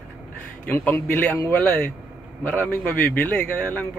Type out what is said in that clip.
Yung pangbili ang wala eh. Maraming mabibili, kaya lang.